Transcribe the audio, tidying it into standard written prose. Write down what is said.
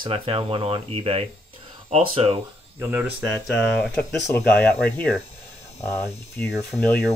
And I found one on eBay. Also, you'll notice that I took this little guy out right here. If you're familiar